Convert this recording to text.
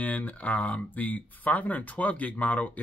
And the 512 gig model